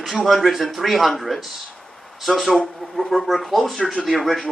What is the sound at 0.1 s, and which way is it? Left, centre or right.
Speech, centre.